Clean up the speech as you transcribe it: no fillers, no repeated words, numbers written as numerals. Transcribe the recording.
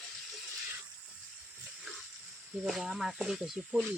ही बघा माकडी कशी फुलली.